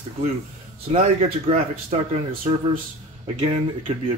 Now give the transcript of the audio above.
The glue. So now you got your graphic stuck on your surface. Again, it could be a